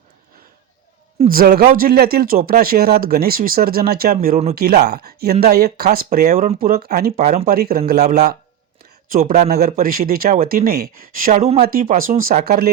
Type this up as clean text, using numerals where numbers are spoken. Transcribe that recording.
जळगाव जिल्ह्यातील चोपडा शहरात गणेश विसर्जनाच्या मिरवणुकीला यंदा एक खास पर्यावरणपूरक आणि पारंपरिक रंग लाभला. चोपडा नगर परिषदेच्या वतीने शाडू मातीपासून साकारले.